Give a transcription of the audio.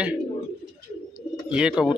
ये कबूतर।